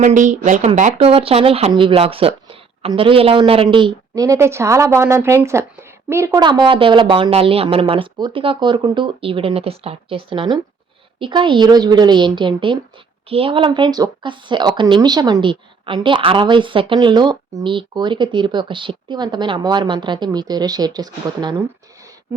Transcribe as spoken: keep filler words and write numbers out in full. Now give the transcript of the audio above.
అండి, welcome back to our channel Hanvi vlogs. అందరూ ఎలా ఉన్నారండి? నేనైతే చాలా బాగున్నాను ఫ్రెండ్స్. మీరు కూడా అమ్మవారి దేవల బాగుండాలని అమ్మని మనస్ఫూర్తిగా కోరుకుంటూ ఈ వీడియోని అయితే స్టార్ట్ చేస్తున్నాను. ఇక ఈరోజు వీడియోలో ఏంటి అంటే, కేవలం ఫ్రెండ్స్ ఒక్క ఒక నిమిషం అండి, అంటే అరవై సెకండ్లలో మీ కోరిక తీరిపోయి ఒక శక్తివంతమైన అమ్మవారి మంత్రం అయితే మీతో ఈరోజు షేర్ చేసుకోబోతున్నాను.